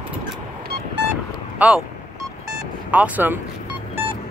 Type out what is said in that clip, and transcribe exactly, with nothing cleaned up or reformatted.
Oh, awesome.